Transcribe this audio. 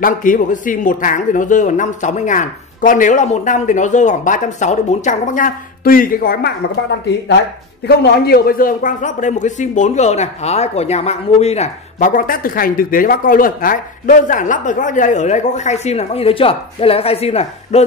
Đăng ký một cái sim một tháng thì nó rơi vào 50-60 ngàn. Còn nếu là một năm thì nó rơi khoảng 360 đến 400 các bác nhá, tùy cái gói mạng mà các bác đăng ký. Đấy, thì không nói nhiều, bây giờ Quang lắp vào đây một cái sim 4G này, đấy, của nhà mạng Mobi này, và Quang test thực hành thực tế cho bác coi luôn. Đấy, đơn giản lắp vào các bác đây, ở đây có cái khay sim này, bác nhìn thấy chưa? Đây là cái khay sim này, đơn.